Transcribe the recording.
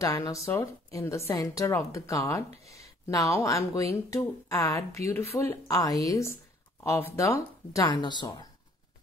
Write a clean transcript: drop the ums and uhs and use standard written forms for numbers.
dinosaur in the center of the card. Now I'm going to add beautiful eyes of the dinosaur.